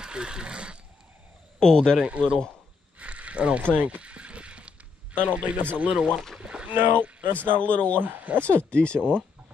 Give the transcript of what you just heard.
Oh, that ain't little. I don't think that's a little one. No, that's not a little one. That's a decent one.